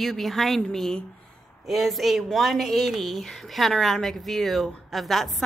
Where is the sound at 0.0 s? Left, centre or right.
Centre.